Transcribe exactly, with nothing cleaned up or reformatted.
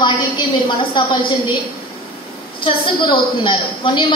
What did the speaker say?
వాటికి మీరు మనస్తాపం చెంది స్ట్రెస్ గురవుతున్నారు. మొన్న.